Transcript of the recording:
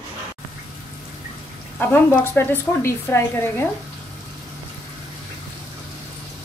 अब हम box patties को डीप फ्राई करेंगे।